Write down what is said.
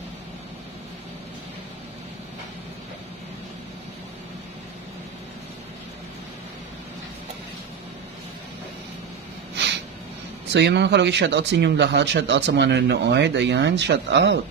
So yun mga kalugit, shout out sa inyong lahat. Shout out sa mga nanonood. Ayan, shout out.